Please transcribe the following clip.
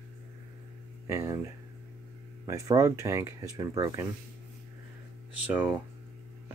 And my frog tank has been broken, so